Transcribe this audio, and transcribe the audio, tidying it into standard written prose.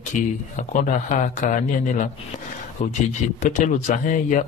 Kighir 48 la, orjighjigh Peteru za hen ya.